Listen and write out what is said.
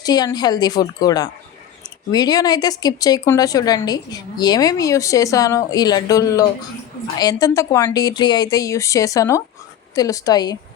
And healthy food కూడా. వీడియోనైతే skip చేయకుండా చూడండి. ఏమేమి యూస్ చేశానో ఈ లడ్డూల్లో, ఎంతెంత క్వాంటిటీ అయితే యూస్ చేశానో తెలుస్తాయి.